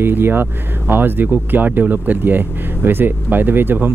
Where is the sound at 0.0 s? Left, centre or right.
Right.